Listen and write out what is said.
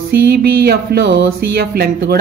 సిబిఎఫ్లో CF length కూడా.